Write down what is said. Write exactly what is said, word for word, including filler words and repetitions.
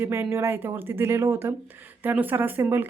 Manual आहे त्यावरती दिलेलं होतं, त्यानुसार असेंबल.